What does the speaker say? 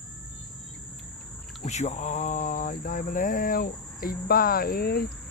อุ้ย ได้มาแล้ว ไอ้บ้าเอ้ย